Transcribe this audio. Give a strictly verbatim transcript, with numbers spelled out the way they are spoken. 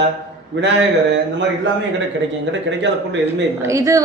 விநாயகர், இந்த மாதிரி எல்லாமே என்கிட்ட கிடைக்கும். என்கிட்ட கிடைக்காத பொருள் எதுவுமே இல்லை. இது.